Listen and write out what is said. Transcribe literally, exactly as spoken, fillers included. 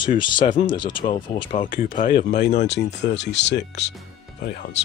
Two seven is a twelve horsepower coupe of May nineteen thirty-six. Very handsome.